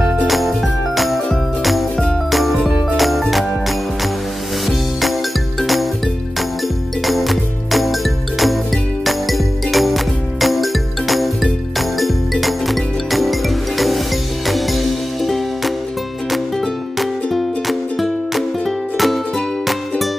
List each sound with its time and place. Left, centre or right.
0.3 s music: centre
5.6 s music: centre
7.1 s music: centre
17.0 s music: centre